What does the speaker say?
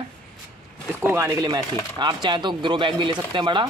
इसको उगाने के लिए मेथी। आप चाहें तो ग्रो बैग भी ले सकते हैं बड़ा।